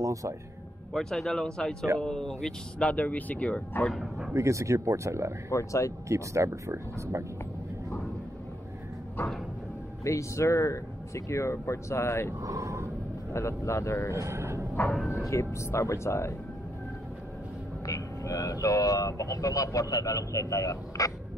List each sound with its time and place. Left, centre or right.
0.0 s speech: right
0.9 s speech: centre
2.9 s speech: left
4.3 s speech: right
5.5 s speech: left
6.0 s speech: right
10.0 s speech: left
12.4 s speech: right
13.3 s speech: left
14.1 s a sound: right
15.2 s speech: left
17.8 s speech: left